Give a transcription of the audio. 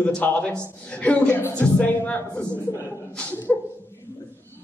The TARDIS? Who gets to say that?